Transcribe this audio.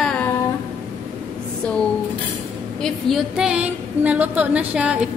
So, if you think naluto na siya, if